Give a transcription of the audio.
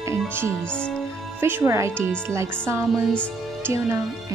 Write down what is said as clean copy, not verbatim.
and cheese. Fish varieties like salmons, tuna.